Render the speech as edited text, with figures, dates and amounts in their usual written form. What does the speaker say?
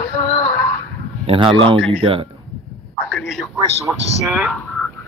And how long you got? I couldn't hear your question. What you said?